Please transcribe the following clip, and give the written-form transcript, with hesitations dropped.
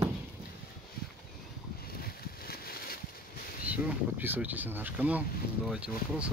Все, подписывайтесь на наш канал, задавайте вопросы.